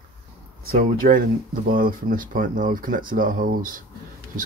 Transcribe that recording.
So we're draining the boiler from this point now. We've connected our hose. Just